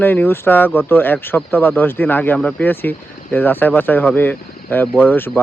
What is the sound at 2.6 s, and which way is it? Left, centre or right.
Speech, left.